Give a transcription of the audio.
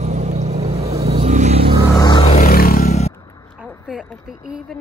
Outfit of the evening.